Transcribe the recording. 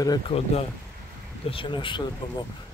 Rekao da će nešto da pomogne.